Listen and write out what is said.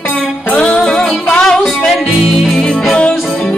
Ama os meninos.